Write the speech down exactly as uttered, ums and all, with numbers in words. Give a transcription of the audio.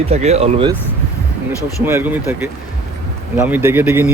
থাকে অলওয়েজ, মানে সবসময় এরকমই থাকে। আমি ডেকে ডেকে নিয়ে।